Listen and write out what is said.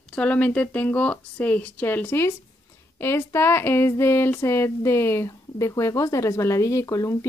Solamente tengo 6 Chelseas. Esta es del set de juegos de resbaladilla y columpio.